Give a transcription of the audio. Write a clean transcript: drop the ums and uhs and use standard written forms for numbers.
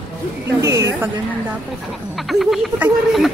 Hindi eh, pag ganun dapat. Uy, huwag mo patawarin.